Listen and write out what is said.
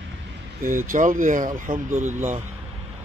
ایہہ چل رہیا ہے الحمدللہ۔